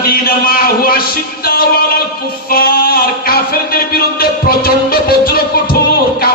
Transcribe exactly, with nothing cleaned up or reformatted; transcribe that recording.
মাআহু আশিদ্দাউ আলাল কুফফার, কাফেরদের বিরুদ্ধে প্রচন্ড বজ্র কঠোর।